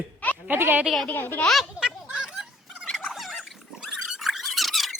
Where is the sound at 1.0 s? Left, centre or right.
Left.